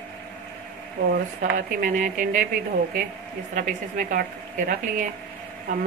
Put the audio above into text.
और साथ ही मैंने टिंडे भी धो के इस तरह पीसेस में काट के रख लिए हैं। अब।